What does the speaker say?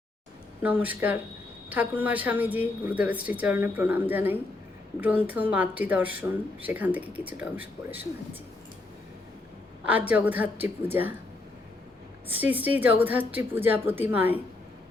নমস্কার। ঠাকুরমা স্বামীজি গুরুদেবের শ্রীচরণে প্রণাম জানাই। গ্রন্থ মাতৃদর্শন, সেখান থেকে কিছুটা অংশ পড়ে শোনাচ্ছি। আজ জগদ্ধাত্রী পূজা। শ্রী শ্রী জগদ্ধাত্রী পূজা প্রতিমায়।